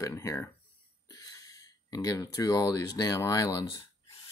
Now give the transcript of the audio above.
in here and get it through all these damn islands.